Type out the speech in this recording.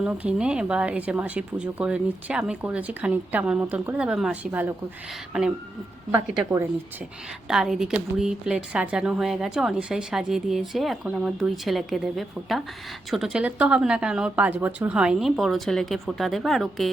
কিনে এবার এই যে মাসি পুজো করে নিচ্ছে। আমি করেছি খানিকটা আমার মতন করে, তারপর মাসি ভালো করে মানে বাকিটা করে নিচ্ছে। তার এদিকে বুড়ি প্লেট সাজানো হয়ে গেছে, অনিশাই সাজিয়ে দিয়েছে। এখন আমার দুই ছেলেকে দেবে ফোঁটা। ছোটো ছেলের তো হবে না, কারণ ওর 5 বছর হয়নি। বড় ছেলেকে ফোঁটা দেবে আর ওকে।